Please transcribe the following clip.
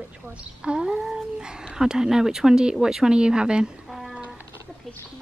Which one? I don't know which one are you having? The pink.